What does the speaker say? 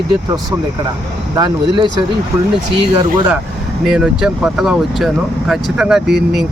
విద్యుత్ వస్తుంది ఇక్కడ, దాన్ని వదిలేశారు. ఇప్పుడున్న సిఈ గారు కూడా నేను వచ్చాను, కొత్తగా వచ్చాను, ఖచ్చితంగా దీన్ని.